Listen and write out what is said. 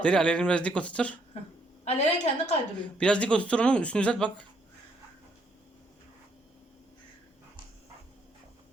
Deri Ali'nin biraz dik oturtur. Aleren kendi kaydırıyor. Biraz dik oturtur onu, üstünü düzelt bak.